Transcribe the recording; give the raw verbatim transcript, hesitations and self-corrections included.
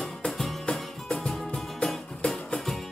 (no speech)